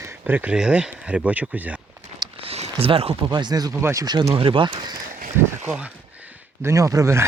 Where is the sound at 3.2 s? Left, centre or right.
Right.